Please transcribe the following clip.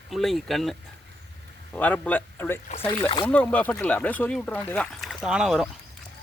முள்ளங்கி கன்று வரப்பில் அப்படியே சைடில் ஒன்றும் ரொம்ப எஃபர்ட் இல்லை, அப்படியே சொறி விட்டுற வேண்டியதான், தானாக வரும்.